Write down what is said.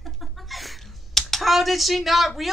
How did she not realize?